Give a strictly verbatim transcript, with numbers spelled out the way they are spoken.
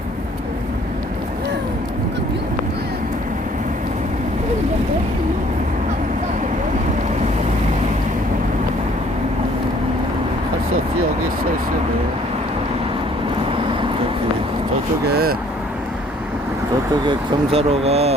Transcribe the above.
할 수 없지. 여기 서 있어야 돼. 저기 저쪽에 저쪽에 경사로가.